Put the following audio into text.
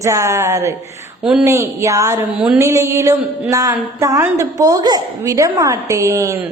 உன்னை யாரும் முன்னிலையிலும் நான் தாழ்ந்து போக விடமாட்டேன்.